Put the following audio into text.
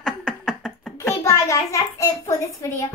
Okay, bye guys. That's it for this video.